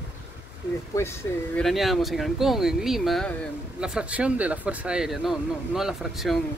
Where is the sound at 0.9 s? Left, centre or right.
Centre.